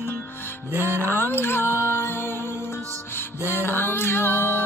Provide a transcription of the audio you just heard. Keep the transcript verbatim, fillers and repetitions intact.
That I'm yours, that I'm yours.